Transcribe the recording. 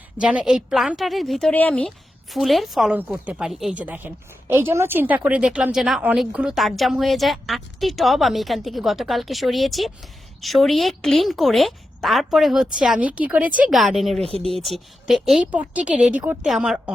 যেন এই প্লান্টারের ভিতরে আমি ফুলের ফলন করতে পারি। এই যে দেখেন, এই জন্য চিন্তা করে দেখলাম যে না, অনেকগুলো তাকজাম হয়ে যায়। 8টি টব আমি এখান থেকে গতকালকে সরিয়েছি, সরিয়ে ক্লিন করে তারপরে হচ্ছে আমি কি করেছি, গার্ডেনে রেখে দিয়েছি। তো এই পটটিকে রেডি করতে আমার